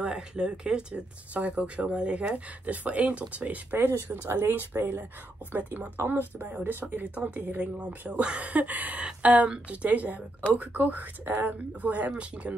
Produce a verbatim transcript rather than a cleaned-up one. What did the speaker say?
Erg leuk is. Dit zag ik ook zomaar liggen. Dus voor één tot twee spelers. Dus je kunt alleen spelen of met iemand anders erbij. Oh, dit is wel irritant, die ringlamp zo. um, dus deze heb ik ook gekocht um, voor hem. Misschien kunnen